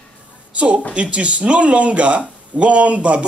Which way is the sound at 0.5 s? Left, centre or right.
Right.